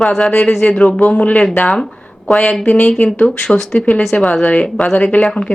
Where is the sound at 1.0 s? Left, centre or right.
Left.